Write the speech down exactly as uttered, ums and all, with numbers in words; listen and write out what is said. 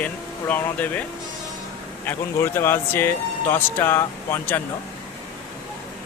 Train রওনা দেবে। এখন ঘড়িতে বাজছে দশটা পঞ্চান্ন।